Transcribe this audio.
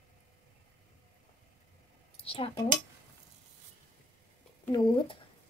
Chapel. North.